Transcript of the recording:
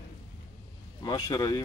מה שרואים.